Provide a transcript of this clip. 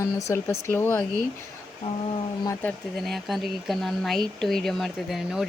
ನಾನು ಸ್ವಲ್ಪ ಸ್ಲೋ ಆಗಿ ಮಾತಾಡ್ತಿದ್ದೇನೆ, ಯಾಕಂದರೆ ಈಗ ನಾನು ನೈಟ್ ವೀಡಿಯೋ ಮಾಡ್ತಿದ್ದೇನೆ ನೋಡಿ.